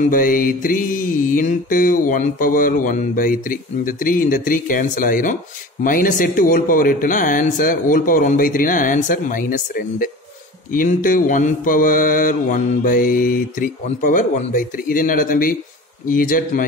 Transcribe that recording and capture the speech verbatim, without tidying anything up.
By three into one power one by three. இந்த three இந்த three cancel ஆயிரும். Minus எட்டு whole power எட்டுனா answer, whole power one by த்ரீனா answer minus ரெண்டு into one power one by three, one power one by three. இது என்னடா தம்பி? Z.